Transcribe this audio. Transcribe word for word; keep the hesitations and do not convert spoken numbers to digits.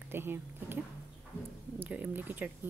हैं, ठीक है। जो इमली की चटनी।